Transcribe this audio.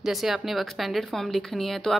जैसे आपने expanded form लिखनी है तो आप।